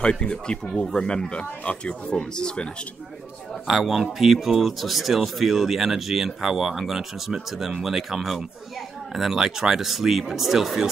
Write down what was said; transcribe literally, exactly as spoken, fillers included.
Hoping that people will remember after your performance is finished? I want people to still feel the energy and power I'm gonna transmit to them when they come home. And then like try to sleep, but still feel.